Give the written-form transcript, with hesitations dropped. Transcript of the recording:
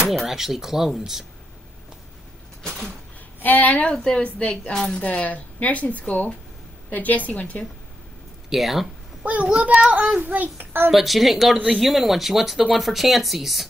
They are actually clones. And I know there was like the nursing school that Jessie went to. Yeah. Wait, what about But she didn't go to the human one. She went to the one for Chansey's.